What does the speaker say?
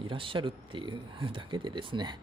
いらっしゃるっていうだけでですね。